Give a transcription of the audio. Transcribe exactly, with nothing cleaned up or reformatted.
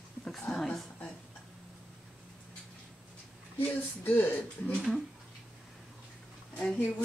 Looks nice. I, I, he is good. He, Mm-hmm. and he.